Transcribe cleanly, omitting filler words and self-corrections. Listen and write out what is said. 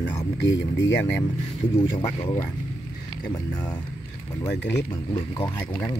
Hôm kia giờ mình đi với anh em chú vui xong bắt rồi các bạn. Cái mình quay cái clip mình cũng được con hai con rắn.